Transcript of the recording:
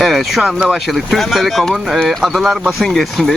Evet, şu anda başladık. Türk Telekom'un Adalar Basın Gezisi'ndeyiz.